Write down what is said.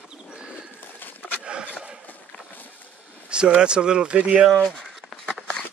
So that's a little video.